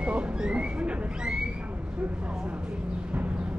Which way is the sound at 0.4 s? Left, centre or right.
Right.